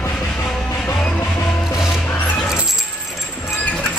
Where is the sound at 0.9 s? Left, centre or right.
Centre.